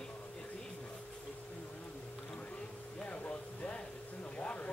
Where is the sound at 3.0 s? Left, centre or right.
Left.